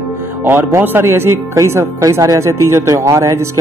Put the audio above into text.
और बहुत सारी ऐसी कई सारे ऐसे तीज और त्यौहार हैं जिसके।